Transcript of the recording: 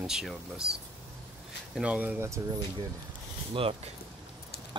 Windshieldless. And although that's a really good look,